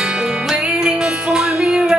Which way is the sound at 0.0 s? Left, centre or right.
Centre.